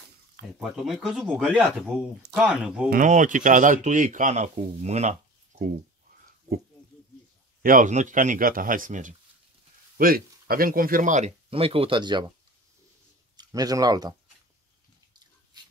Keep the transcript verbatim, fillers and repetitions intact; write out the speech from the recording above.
Ei, poate o mai căzut vreo găleată, vreo cană, vreo... Nu, chica, dar tu iei cana cu mâna, cu... cu... Ia uzi, nu chica, nic, gata, hai să mergem. Băi, avem confirmare, nu mai căuta degeaba. Mergem la alta.